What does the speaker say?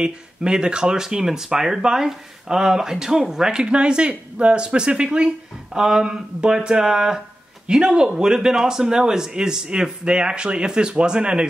Made the color scheme inspired by. I don't recognize it specifically, but you know what would have been awesome though is if they actually, if this wasn't an